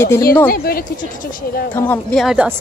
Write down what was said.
Edelim ne olur. Yerine böyle küçük küçük şeyler var. Tamam, bir yerde.